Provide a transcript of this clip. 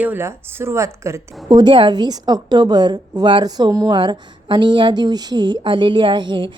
व्हिडिओला सुरुवात करते. उद्या 20 ऑक्टोबर, वार सोमवार आणि या दिवशी आलेली आहे.